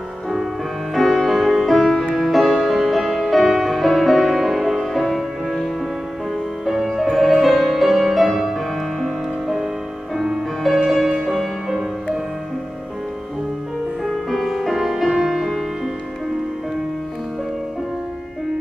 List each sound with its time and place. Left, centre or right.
0.9 s music: centre
14.0 s music: centre